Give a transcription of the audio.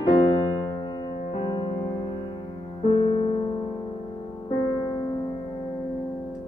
(no speech)